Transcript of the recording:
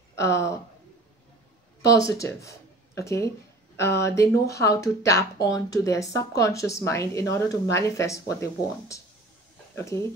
positive, okay? They know how to tap on to their subconscious mind in order to manifest what they want, okay?